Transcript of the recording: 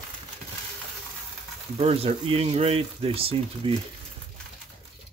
Birds are eating great. They seem to be